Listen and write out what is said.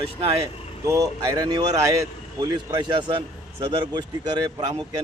प्रश्न आहे तो ऐरणीवर आहे. पोलीस प्रशासन सदर गोष्टीकडे प्रामुख्याने.